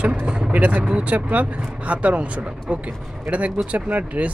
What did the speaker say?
এটা থাকবে হচ্ছে আপনার হাতার অংশটা। ওকে, এটা থাকবে হচ্ছে আপনার ড্রেস।